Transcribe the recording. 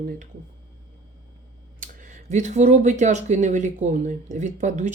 Нитку. Від хвороби тяжкої невиліковної, від падучих.